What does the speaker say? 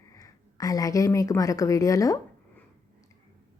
అలాగే మీకు మరొక వీడియోలో.